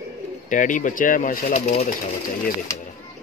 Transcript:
Teddy बच्चा है माशाल्लाह, बहुत अच्छा बच्चा है। ये देखें ज़रा।